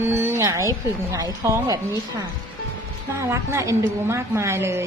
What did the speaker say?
หงายผึ่งหงายท้องแบบนี้ค่ะ น่ารักน่าเอ็นดูมากมายเลย